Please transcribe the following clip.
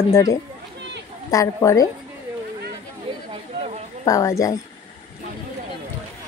ধরে তারপরে পাওয়া যায়।